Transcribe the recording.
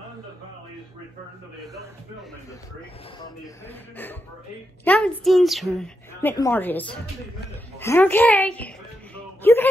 Now it's Dean's turn. Marge's. Okay. You guys.